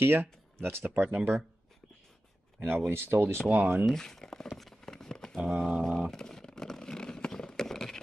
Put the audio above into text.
Here, that's the part number, and I will install this one.